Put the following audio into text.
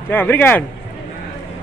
Tchau, obrigado.